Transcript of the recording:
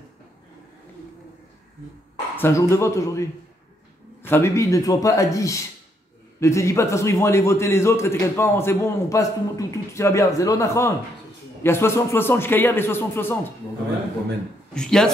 C'est un jour de vote aujourd'hui. Habibi, ne sois pas adish. Ne te dis pas, de toute façon, ils vont aller voter les autres et t'inquiète pas, c'est bon, on passe, tout ira bien. C'est l'onachon. Il y a 60-60, jusqu'à hier, il y avait 60-60. Il y a